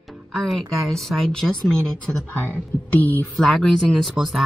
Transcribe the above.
Alright guys, so I just made it to the park. The flag raising is supposed to